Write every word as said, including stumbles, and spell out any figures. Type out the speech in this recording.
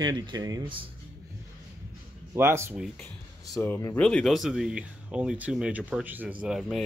Candy canes last week. So, I mean, really, those are the only two major purchases that I've made.